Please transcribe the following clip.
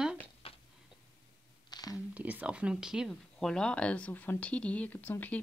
Die ist auf einem Kleberoller, also von Tedi gibt es so einen